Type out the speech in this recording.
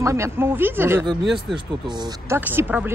Момент мы увидели. Может, это местное что-то? Вот, такси проблема.